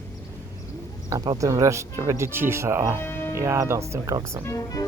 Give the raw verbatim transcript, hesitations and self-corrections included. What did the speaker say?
A potem wreszcie będzie cisza, o, jadą z tym koksem.